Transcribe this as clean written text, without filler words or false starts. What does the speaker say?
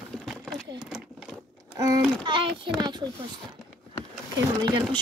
Okay. I can actually push that. Okay, hold on, you gotta push.